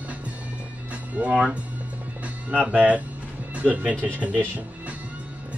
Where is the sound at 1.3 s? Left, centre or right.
Centre.